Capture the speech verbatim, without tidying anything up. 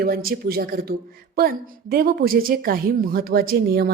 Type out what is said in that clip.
देवांची पूजा करतो, पण देवपूजेचे काही महत्त्वाचे नियम.